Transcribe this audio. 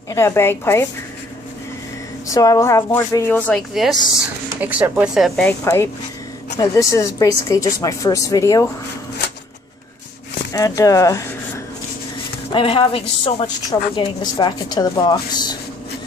In a bagpipe. So I will have more videos like this, except with a bagpipe. But this is basically just my first video. And I'm having so much trouble getting this back into the box.